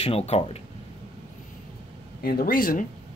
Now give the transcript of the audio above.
Card. And the reason